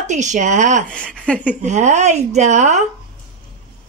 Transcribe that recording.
مطيشه هايدا.